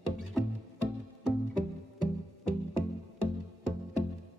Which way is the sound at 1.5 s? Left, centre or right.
Left.